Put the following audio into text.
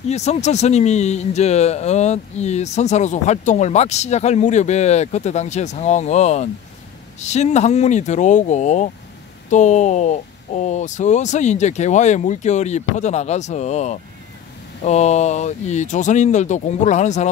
이 성철 스님이 이제 이 선사로서 활동을 막 시작할 무렵에 그때 당시의 상황은 신학문이 들어오고 또 서서히 이제 개화의 물결이 퍼져나가서 이 조선인들도 공부를 하는 사람.